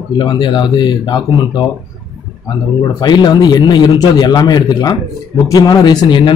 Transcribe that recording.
இல்லை வந்து ஏதாவது டாக்குமெண்ட்டோ அந்த உங்களோட ஃபைலில் வந்து என்ன இருந்துச்சோ அது எல்லாமே எடுத்துக்கலாம். முக்கியமான ரீசன் என்ன.